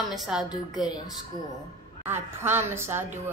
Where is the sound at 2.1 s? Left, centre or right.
Centre.